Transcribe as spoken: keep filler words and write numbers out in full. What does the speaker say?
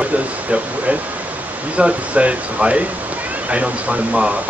Heute ist der U N dieser seit drei einundzwanzig Mal.